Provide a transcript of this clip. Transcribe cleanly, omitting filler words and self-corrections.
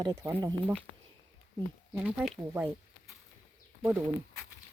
ได้ถอนเราเห็นบ่ นี่แม่น้องไผ่ปลูกไว้ บ่โดน